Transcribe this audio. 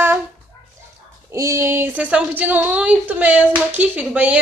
E vocês estão pedindo muito mesmo aqui, filho, banheiro.